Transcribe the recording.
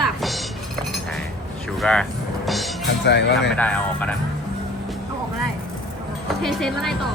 ใช่ sugar ทันใจว่าไง จำไม่ได้เอาออกก็ได้ เอาออกก็ได้ โอเคเซตแล้วไงต่อ